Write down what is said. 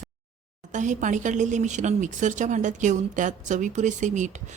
आता हे पाणी काढलेले मिश्रण मिक्सरच्या भांड्यात घेऊन त्यात चवीपुरेसे मीठ.